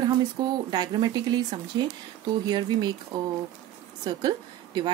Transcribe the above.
हम इसको डायग्रामेटिकली समझें तो here we make a circle.